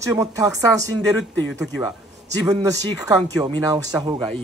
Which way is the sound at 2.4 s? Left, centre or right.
Centre.